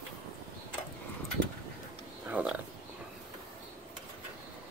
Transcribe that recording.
Hold on.